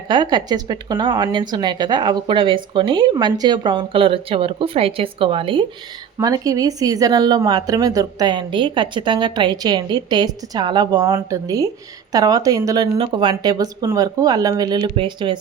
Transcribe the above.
Cut చేసి పెట్టుకున్న onions ఉన్నాయి కదా, అవి కూడా వేసుకొని మంచిగా బ్రౌన్ కలర్ వచ్చే వరకు ఫ్రై చేసుకోవాలి. మనకి ఇవి సీజనల్లో మాత్రమే దొరుకుతాయండి. ఖచ్చితంగా ట్రై చేయండి, టేస్ట్ చాలా బాగుంటుంది. తర్వాత ఇందులో నేను ఒక 1 టేబుల్ స్పూన్ వరకు అల్లం వెల్లుల్లి పేస్ట్.